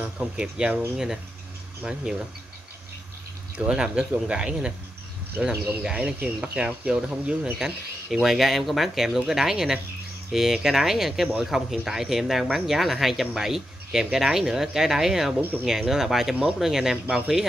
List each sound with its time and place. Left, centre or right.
0.4 s speech: centre
3.5 s speech: centre
7.5 s speech: centre